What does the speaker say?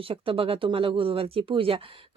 शकतं बघा तुम्हाला गुरुवारची पूजा.